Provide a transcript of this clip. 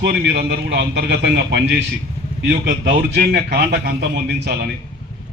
మీరందరూ కూడా అంతర్గతంగా పనిచేసి ఈ యొక్క దౌర్జన్య కాండకు అంతమొందించాలని.